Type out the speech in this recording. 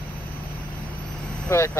Right.